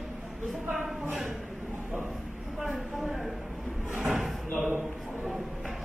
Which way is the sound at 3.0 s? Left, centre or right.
Centre.